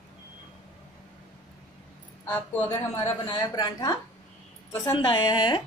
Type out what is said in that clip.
आपको अगर हमारा बनाया परांठा पसंद आया है।